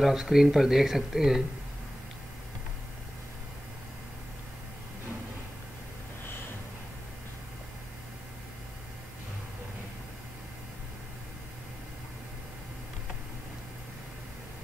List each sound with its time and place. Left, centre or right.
0.0 s speech: centre